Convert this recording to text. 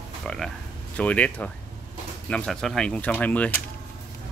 Gọi là trôi đết thôi. Năm sản xuất 2020.